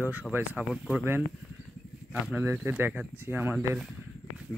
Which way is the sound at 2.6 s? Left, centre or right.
Right.